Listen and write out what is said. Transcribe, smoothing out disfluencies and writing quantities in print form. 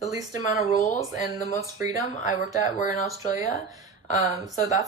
The least amount of rules and the most freedom I worked at were in Australia. So that's